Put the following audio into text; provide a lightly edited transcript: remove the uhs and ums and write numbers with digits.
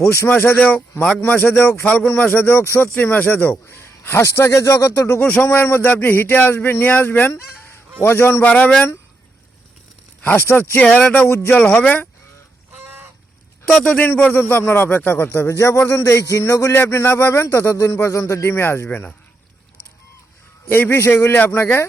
পুষ মাসে দেওক, মাঘ মাসে দেওক, ফাল্গুন মাসে দেওক, চৈত্রি মাসে দেওক, হাঁসটাকে যতটুকু সময়ের মধ্যে আপনি হিটে আসবেন, নিয়ে আসবেন, ওজন বাড়াবেন, হাঁসটার চেহারাটা উজ্জ্বল হবে, ততদিন পর্যন্ত আপনার অপেক্ষা করতে হবে। যে পর্যন্ত এই চিহ্নগুলি আপনি না পাবেন ততদিন পর্যন্ত ডিমে আসবে না। এই বিষয়গুলি আপনাকে